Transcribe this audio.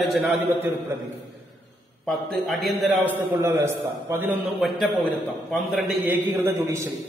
ജനാധിപത്യ റിപ്പബ്ലിക്. 10 അടിയന്തരാവസ്ഥക്കുള്ള വ്യവസ്ഥ. 11 ഒറ്റ പൗരത്വം. 12 ഏകീകൃത ജുഡീഷ്യറി.